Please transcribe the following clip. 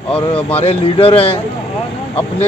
और हमारे लीडर हैं अपने।